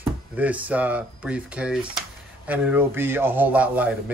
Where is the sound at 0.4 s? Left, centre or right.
Centre.